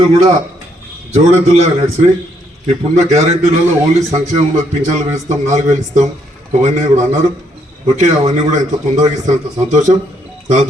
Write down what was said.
కూడా జోడెద్దుల్లా నడిచినాయి. ఇప్పుడున్న గ్యారంటీలలో ఓన్లీ సంక్షేమంలో పింఛన్లు వేస్తాం, 4000 ఇస్తాం, అవన్నీ కూడా అన్నారు. ఓకే, అవన్నీ కూడా ఎంత తొందరగా ఇస్తే అంత సంతోషం. దాని.